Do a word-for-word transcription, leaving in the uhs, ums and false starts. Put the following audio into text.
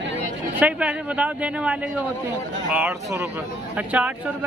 सही पैसे बताओ देने वाले जो होते हैं। आठ सौ रुपये। अच्छा, आठ सौ रुपये।